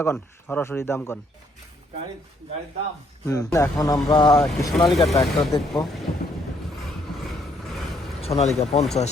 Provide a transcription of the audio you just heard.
এখন সরাসরি দাম কোন? গাড়ির দাম। এখন আমরা একটি সোনালিকা ট্রাক্টর দেখবো, সোনালিকা 50।